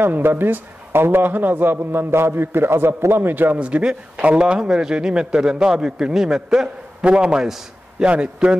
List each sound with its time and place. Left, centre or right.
0.0 s a man's voice: right
3.5 s a man's voice: right